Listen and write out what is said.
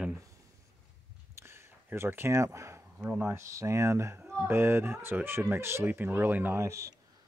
Here's our camp. Real nice sand bed, so it should make sleeping really nice.